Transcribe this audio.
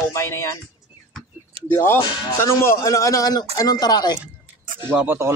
Umay na yan. Hindi ah. Tanong mo, anong tarake? Gwapo to.